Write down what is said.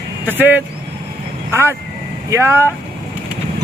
तसेच आज या.